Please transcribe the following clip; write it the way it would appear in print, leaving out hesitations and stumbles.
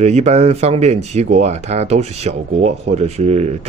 一般方便其国啊，它都是小国或者是。